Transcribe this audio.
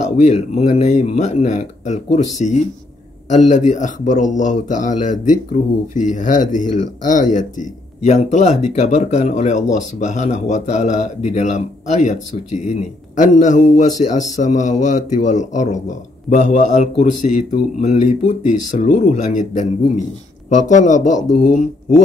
Takwil mengenai makna Al-Kursi alladhi akhbarallahu ta'ala dzikruhu fi hadhil ayati, yang telah dikabarkan oleh Allah Subhanahu wa taala di dalam ayat suci ini, annahu wasi'as samawati wal arda, bahwa Al-Kursi itu meliputi seluruh langit dan bumi. Faqala ba'duhum huwa